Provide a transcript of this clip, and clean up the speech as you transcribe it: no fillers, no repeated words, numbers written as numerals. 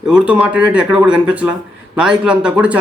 ఎవరితో మాట్లాడినట్టు ఎక్కడ కూడా కనిపించలా. నాయకులంతా కూడా.